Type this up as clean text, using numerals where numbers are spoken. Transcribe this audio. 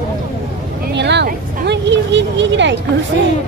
Niam laus, muab ib daim kuv seb.